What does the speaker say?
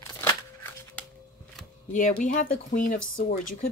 Yeah, we have the Queen of Swords. You could